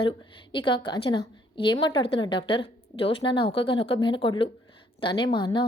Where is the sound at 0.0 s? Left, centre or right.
Centre.